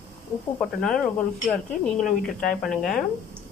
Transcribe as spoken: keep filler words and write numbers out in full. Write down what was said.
உப்பு போட்டனால ரொம்ப ருசியாக இருக்குது. நீங்களும் வீட்டில் ட்ரை பண்ணுங்கள்.